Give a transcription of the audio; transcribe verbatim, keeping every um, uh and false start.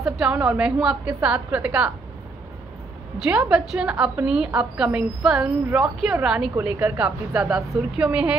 Town और मैं हूं आपके साथ कृतिका। जया बच्चन अपनी अपकमिंग फिल्म रॉकी और रानी को लेकर काफी ज्यादा सुर्खियों में है।